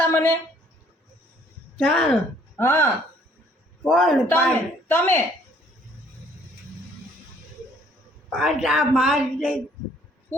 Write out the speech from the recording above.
મને. ક્યાં? હા. કોણ? તમે. પાટા માર.